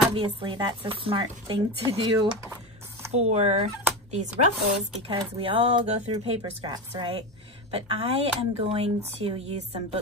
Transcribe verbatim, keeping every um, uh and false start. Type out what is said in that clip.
Obviously, that's a smart thing to do for these ruffles because we all go through paper scraps, right? But I am going to use some book.